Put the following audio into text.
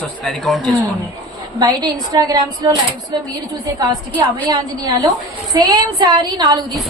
వస్తుంది, అది కౌంట్ చేసుకోండి. బయట ఇన్స్టాగ్రామ్స్ లో, లైవ్స్ లో మీరు చూసే కాస్ట్ కి అభయ ఆంజనేయాలో సేమ్ శారీ నాలుగు.